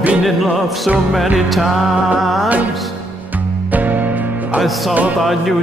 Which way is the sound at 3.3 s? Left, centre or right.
Right.